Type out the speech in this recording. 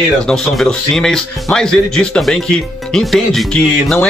Não são verossímeis, mas ele diz também que entende que não é